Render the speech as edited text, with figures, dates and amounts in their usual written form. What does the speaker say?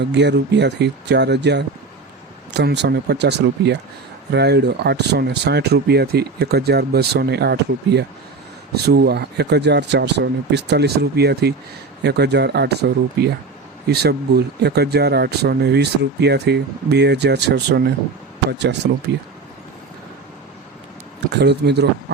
11 રૂપિયાથી 4350 રૂપિયા. રાયડો 860 રૂપિયાથી 1208 રૂપિયા. સુવા 1445 રૂપિયાથી 1800 રૂપિયા. ઈસબગુલ 1820 રૂપિયાથી 2650 રૂપિયા. ખેડૂત મિત્રો.